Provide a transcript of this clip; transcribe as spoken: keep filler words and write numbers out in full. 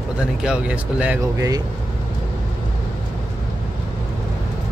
पता नहीं क्या हो गया इसको, लैग हो गया ये।